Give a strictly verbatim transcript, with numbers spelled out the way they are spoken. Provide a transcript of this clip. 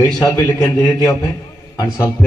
गई साल भी लिखे दे दी आप अन साल।